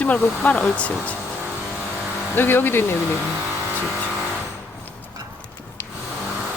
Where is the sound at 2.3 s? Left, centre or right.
Left.